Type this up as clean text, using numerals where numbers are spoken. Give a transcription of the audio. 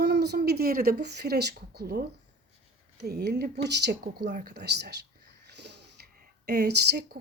Ozonumuzun bir diğeri de bu fresh kokulu değil. Bu çiçek kokulu arkadaşlar. Çiçek.